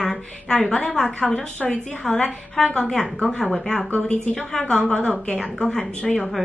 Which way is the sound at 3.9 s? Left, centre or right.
Left.